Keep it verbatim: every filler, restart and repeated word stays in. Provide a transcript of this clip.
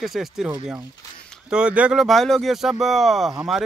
से स्थिर हो गया हूँ। तो देख लो भाई लोग, ये सब हमारे।